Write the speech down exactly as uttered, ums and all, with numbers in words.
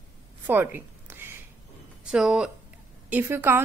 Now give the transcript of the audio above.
forty. So if you count